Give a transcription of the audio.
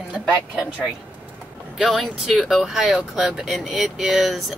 In the backcountry. Going to Ohio Club, and it is